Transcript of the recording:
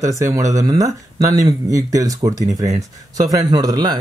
ಥರ ಸೇವ್ ಮಾಡೋದನ್ನು ನಾನು ನಿಮ್ಗೆ ಈಗ ತಿಳಿಸ್ಕೊಡ್ತೀನಿ friends. So friends, ನೋಡಿದ್ರಲ್ಲ.